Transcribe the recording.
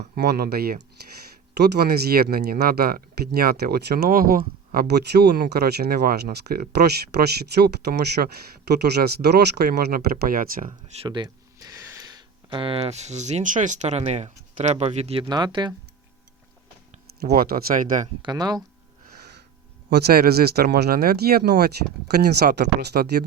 Моно дає. Тут вони з'єднані. Треба підняти оцю ногу або цю, ну, коротше, неважно. Проще цю, тому що тут уже з дорожкою можна припаятися сюди. З іншої сторони треба від'єднати. От, оце йде канал. Оцей резистор можна не від'єднувати. Конденсатор просто.